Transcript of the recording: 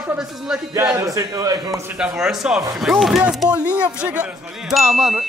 Pra ver se os moleques quebram. Eu acertava o Airsoft, mas... Eu vi as bolinhas chegar. Dá, mano.